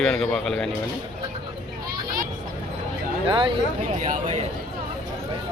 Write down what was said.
వెనక భాగాలు కానివ్వండి.